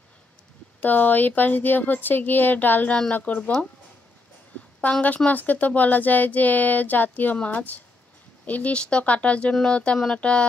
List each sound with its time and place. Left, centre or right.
0.7 s speech: left
5.0 s speech: left